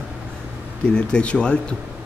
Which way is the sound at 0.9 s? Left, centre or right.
Centre.